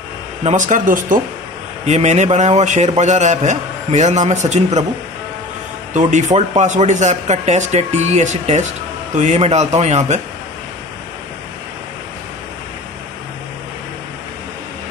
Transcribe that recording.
नमस्कार दोस्तों, ये मैंने बनाया हुआ शेयर बाज़ार ऐप है। मेरा नाम है सचिन प्रभु। तो डिफ़ॉल्ट पासवर्ड इस ऐप का टेस्ट है, TEST test. तो ये मैं डालता हूँ यहाँ पे।